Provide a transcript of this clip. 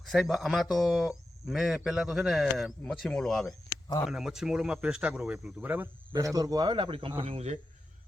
સાહેબ, આમાં તો મેં પહેલાં તો છે ને મચ્છી મોલો આવે અને મચ્છી મોલોમાં પેસ્ટાગ્રો વાપર્યું હતું, બરાબર? પેસ્ટોર્ગો આવે ને આપણી કંપનીનું છે.